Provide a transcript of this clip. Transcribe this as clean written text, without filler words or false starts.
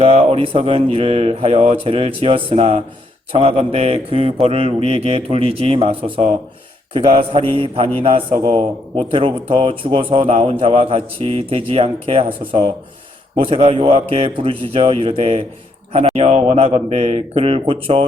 어리석은 일을 하여 죄를 지었으나 청하건대 그 벌을 우리에게 돌리지 마소서. 그가 살이 반이나 썩어 모태로부터 죽어서 나온 자와 같이 되지 않게 하소서. 모세가 여호와께 부르짖어 이르되 하나님여, 원하건대 그를 고쳐.